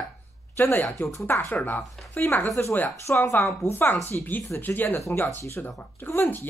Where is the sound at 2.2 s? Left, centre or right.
Left.